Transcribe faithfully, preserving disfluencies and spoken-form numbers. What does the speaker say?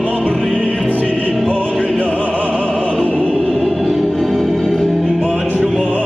Чорнобривці погляну, бачу.